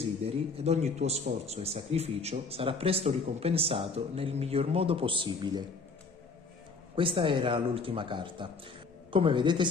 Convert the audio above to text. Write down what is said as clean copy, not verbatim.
Desideri ed ogni tuo sforzo e sacrificio sarà presto ricompensato nel miglior modo possibile. Questa era l'ultima carta. Come vedete,